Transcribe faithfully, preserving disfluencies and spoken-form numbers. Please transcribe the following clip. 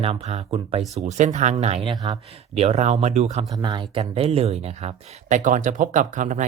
นำพาคุณไปสู่เส้นทางไหนนะครับ เดี๋ยวเรามาดูคำทำนายกันได้เลยนะครับ แต่ก่อนจะพบกับคำทำนาย